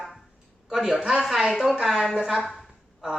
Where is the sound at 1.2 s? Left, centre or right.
Centre.